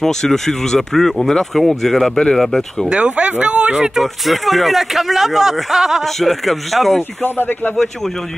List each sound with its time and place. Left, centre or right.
0.0 s speech: centre
2.9 s speech: right
3.7 s speech: centre
7.0 s speech: left